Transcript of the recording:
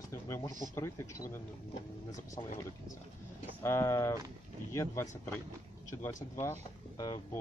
Я можу повторити, якщо ви не записали його до кінця. Є 23 чи 22, бо